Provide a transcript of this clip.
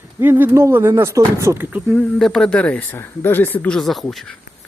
Він відновлений на 100%, тут не придерешся, навіть якщо дуже захочеш.